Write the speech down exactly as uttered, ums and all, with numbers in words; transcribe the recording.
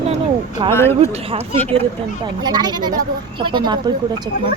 ನಾನು ಕಾಡೊಳಗೂ ಟ್ರಾಫಿಕ್ ಇರುತ್ತೆ ಅಂತ ಅಂದ್ಕೊಂಡಿರಲಿಲ್ಲ. ಪಾಪ ಮ್ಯಾಪಲ್ಲಿ ಕೂಡ ಚೆಕ್.